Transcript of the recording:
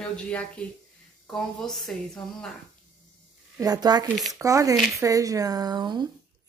Meu dia aqui com vocês, vamos lá. Já tô aqui escolhendo feijão.